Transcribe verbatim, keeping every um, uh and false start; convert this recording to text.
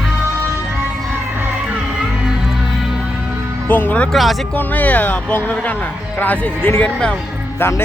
Punganur cross ఎక్కువ ఉన్నాయి పుంగనూరు కన్నా క్రాస్ దీనికని దండ.